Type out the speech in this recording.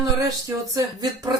Нарешті оце відпрацювала.